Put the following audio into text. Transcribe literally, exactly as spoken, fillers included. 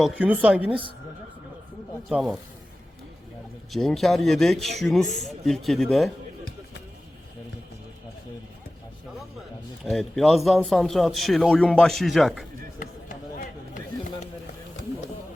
Yok. Yunus hanginiz? Tamam. Cenker yedek, Yunus ilk yedide. Evet, birazdan santra atışıyla oyun başlayacak.